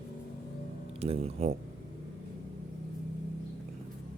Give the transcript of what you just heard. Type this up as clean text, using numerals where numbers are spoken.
16